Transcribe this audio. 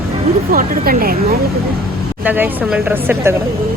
എനിക്ക് ഫോട്ടോ എടുക്കണ്ടേ? എന്താ ഗൈസ്, നമ്മൾ ഡ്രസ്സ് എടുത്തേക്കണം.